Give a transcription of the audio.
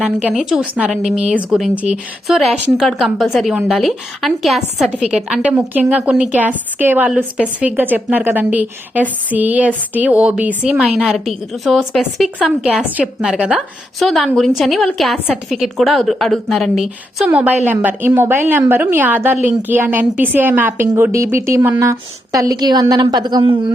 అని చూస్తున్నారండి మీ ఏజ్ గురించి. So ration card compulsory ఉండాలి. And caste certificate, అంటే ముఖ్యంగా కొన్ని క్యాస్ట్స్కే వాళ్ళు స్పెసిఫిక్గా చెప్తున్నారు కదండి, SC, ST, OBC, minority. So specific some caste చెప్తున్నారు కదా, సో దాని గురించి అని వాళ్ళు క్యాస్ట్ సర్టిఫికేట్ కూడా అడుగుతున్నారండి. So mobile number, ఈ mobile number me Aadhaar link and NPCI mapping, DBT మొన్న తల్లికి వందనం పథకం.